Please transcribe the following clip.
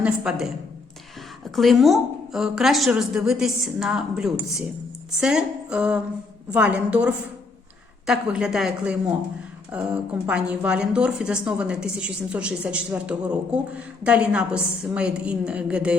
Не впаде. Клеймо краще роздивитись на блюдці. Це Валендорф. Так виглядає клеймо компанії Валендорф, засноване 1764 року. Далі напис Made in GDR.